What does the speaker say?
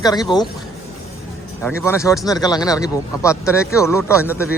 ഇറങ്ങി പോവും. ഇറങ്ങി പോകുന്ന ഷോർട്സ് ഒന്നും എടുക്കാറില്ല, അങ്ങനെ ഇറങ്ങി പോകും. അപ്പോൾ അത്രയൊക്കെ ഉള്ളൂ കേട്ടോ ഇന്നത്തെ.